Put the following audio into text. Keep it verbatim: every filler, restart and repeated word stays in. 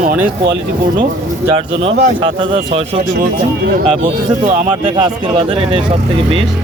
অনেক কোয়ালিটিপূর্ণ, যার জন্য সাত হাজার ছয়শো অব্দি বলছি আহ, বলতেছে। তো আমার দেখা আজকের বাজারে এটাই সব থেকে বেস্ট।